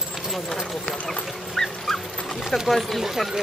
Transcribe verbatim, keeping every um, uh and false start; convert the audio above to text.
Itt a gazdi.